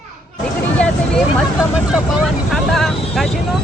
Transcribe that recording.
નીકળી ગયા છે મસ્ત મસ્ત પવન ખાતા કાશીનો.